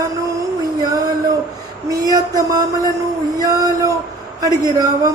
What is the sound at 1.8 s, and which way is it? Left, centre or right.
Speech, centre.